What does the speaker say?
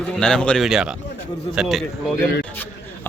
എന്നാലും നമുക്കൊരു വീഡിയോ ആക്കാം. സെറ്റ്.